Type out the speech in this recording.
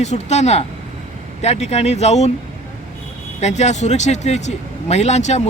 सुटताना त्या ठिकाणी जाऊन त्यांच्या सुरक्षिततेची, महिलांच्या.